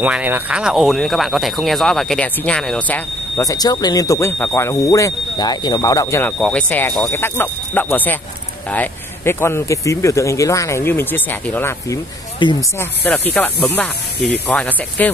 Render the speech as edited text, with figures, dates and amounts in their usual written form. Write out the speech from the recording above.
Ngoài này là khá là ồn nên các bạn có thể không nghe rõ, và cái đèn xi nhan này nó sẽ chớp lên liên tục ấy và còi nó hú lên. Đấy, thì nó báo động cho là có cái xe, có cái tác động động vào xe. Đấy. Thế còn cái phím biểu tượng hình cái loa này như mình chia sẻ thì nó là phím tìm xe, tức là khi các bạn bấm vào thì còi nó sẽ kêu.